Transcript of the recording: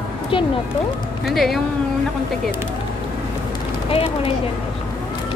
Diyan na to? Hindi, yung una kong tikim. Ay, ako nandyan na siya.